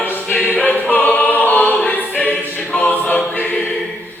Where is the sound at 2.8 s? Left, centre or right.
Left.